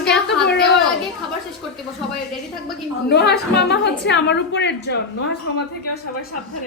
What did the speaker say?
এত বড়। আগে খাবার শেষ করতে হবে, সবাই রেডি থাকবে কিন্তু। নুহাশ মামা হচ্ছে আমার উপরের জন, নুহাশ মামা থেকেও সবাই সাবধানে।